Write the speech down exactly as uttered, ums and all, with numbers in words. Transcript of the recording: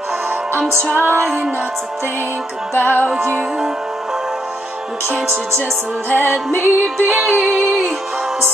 I'm trying not to think about you. Can't you just let me be?